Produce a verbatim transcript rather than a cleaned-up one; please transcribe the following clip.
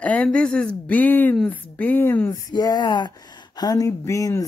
And this is beans, beans, yeah, honey beans.